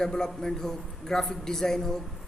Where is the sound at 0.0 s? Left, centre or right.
Centre.